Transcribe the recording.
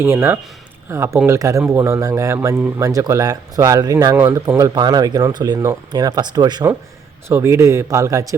பார்த்தீங்கன்னா பொங்கல் கரும்பு கொண்டு வந்தாங்க, மஞ்சள் கொலை. ஸோ ஆல்ரெடி நாங்கள் வந்து பொங்கல் பானை வைக்கணும்னு சொல்லியிருந்தோம். ஏன்னா ஃபஸ்ட்டு வருஷம். ஸோ வீடு பால் காய்ச்சி.